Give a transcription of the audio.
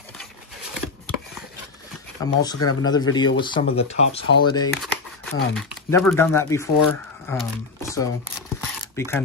I'm also going to have another video with some of the Topps Holiday. Never done that before, so be kind